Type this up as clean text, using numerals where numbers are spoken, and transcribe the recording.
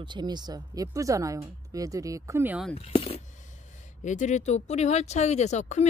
재밌어요. 예쁘잖아요. 얘들이 크면, 얘들이 또 뿌리 활착이 돼서 크면.